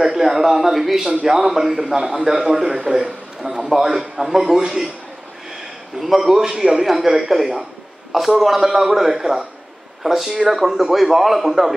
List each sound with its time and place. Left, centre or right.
0.0 s a man's voice: centre
1.5 s a man's voice: centre
1.8 s a man's voice: centre
2.6 s a man's voice: right
2.9 s a man's voice: centre
5.9 s a man's voice: centre
6.9 s a man's voice: centre